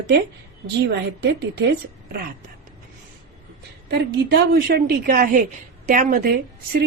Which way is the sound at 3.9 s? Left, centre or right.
Right.